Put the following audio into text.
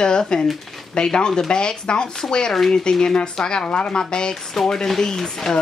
Stuff, and they don't, the bags don't sweat or anything in there, so I got a lot of my bags stored in these.